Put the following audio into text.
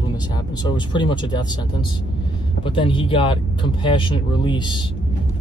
When this happened, so it was pretty much a death sentence. But then he got compassionate release.